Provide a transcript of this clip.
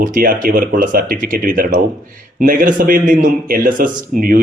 പൂർത്തിയാക്കിയവർക്കുള്ള certificate വിതരണവും നഗരസഭയിൽ നിന്നും LSS,